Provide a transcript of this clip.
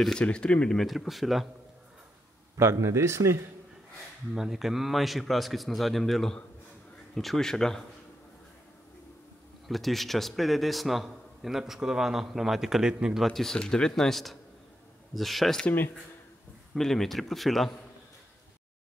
4,3 mm profila. Prag na desni ima nekaj manjših praskic na zadnjem delu, nič hujšega. Platišče spredaj desno je nepoškodovano, pnevmatika letnik 2019 z 6 mm profila.